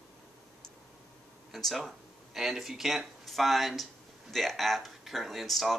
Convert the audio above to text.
And so on. And if you can't find the app currently installed